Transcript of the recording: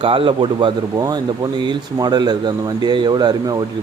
காலில் போட்டு பார்த்துருப்போம். இந்த பொண்ணு ஹீல்ஸ் மாடலில் இருக்க அந்த வண்டியை எவ்வளோ அருமையாக ஓட்டிட்டு.